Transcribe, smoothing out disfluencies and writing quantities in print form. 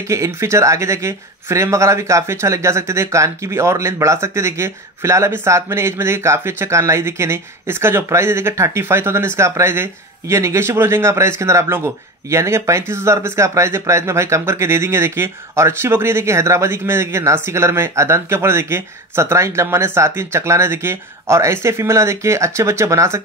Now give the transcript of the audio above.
देखिए in future आगे जाके फ्रेम वगैरह भी काफ़ी अच्छा लग जा सकते थे, कान की भी और लेंथ बढ़ा सकते। देखिए फिलहाल अभी 7 महीने एज में देखिए काफ़ी अच्छा कान लाई देखिए नहीं। इसका जो प्राइस है देखिए 35,000 इसका प्राइस है, ये निगोशिएबल हो जाएगा प्राइस के अंदर आप लोगों को, यानी कि 35,000 रुपये इसका प्राइस है। प्राइस में भाई कम करके दे देंगे देखिए। और अच्छी बकरी देखिए हैदराबादी में देखिए नासी कलर में अदंत के ऊपर देखिए 17 इंच लंबा ने 7 इंच चकलाने देखिए। और ऐसे फीमेल देखिए अच्छे बच्चे बना सकते।